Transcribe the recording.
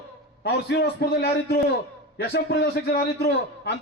ಅವ್ರು ಶ್ರೀನಿವಾಸಪುರದಲ್ಲಿ ಯಾರಿದ್ರು, ಯಶವಂತಪುರದ ಅಧ್ಯಕ್ಷರು ಯಾರಿದ್ರು ಅಂತ.